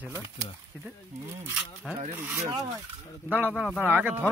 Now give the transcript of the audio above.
দাঁড়া দাঁড়া দাঁড়া, আগে ধরো।